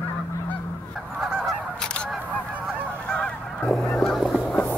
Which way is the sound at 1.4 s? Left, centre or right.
Centre.